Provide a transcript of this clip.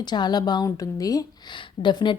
చాలా బాగుంటుంది. డెఫినెట్.